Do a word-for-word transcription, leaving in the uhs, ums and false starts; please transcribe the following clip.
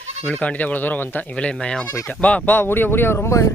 இவளுக்காண்டி தான் இவ்வளோ தூரம் வந்தேன். இவளே மேயாம போயிட்டா. வா வா, ஓடியா ஓடியா, ரொம்ப.